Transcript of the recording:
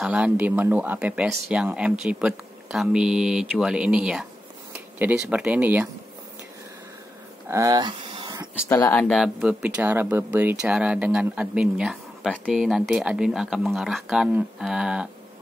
Di menu APPS yang MCBot kami jual ini ya. Jadi seperti ini ya. Setelah Anda berbicara dengan adminnya, pasti nanti admin akan mengarahkan.